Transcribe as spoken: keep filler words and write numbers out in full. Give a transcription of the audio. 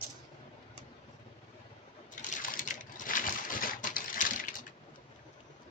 (no speech)